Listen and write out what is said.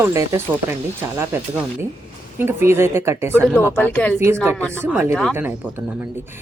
అయితే సూపర్ అండి, చాలా పెద్దగా ఉంది. ఇంకా ఫీజు అయితే కట్టేసాము. లోపలికి ఫీజు కట్టేసి మళ్ళీ రిటర్న్ అయిపోతున్నామండి.